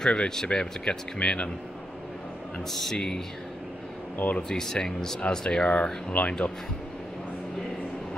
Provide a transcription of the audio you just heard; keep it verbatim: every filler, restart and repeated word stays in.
Privilege to be able to get to come in and and see all of these things as they are lined up.